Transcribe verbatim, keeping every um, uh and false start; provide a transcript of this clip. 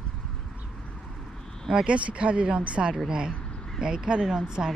Oh, I guess he cut it on Saturday. Yeah, he cut it on Saturday.